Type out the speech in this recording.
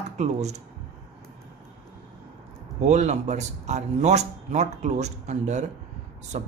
Closed. Whole numbers are not closed under.